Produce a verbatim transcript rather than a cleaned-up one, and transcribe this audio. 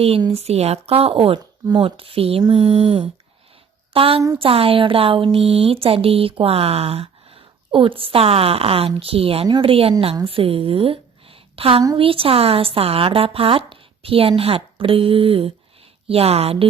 นเสียก็อดหมดฝีมือ ตั้งใจเรานี้จะดีกว่า อุตส่าห์อ่านเขียนเรียนหนังสือ ทั้งวิชาสารพัดเพียรหัดปรือ อย่า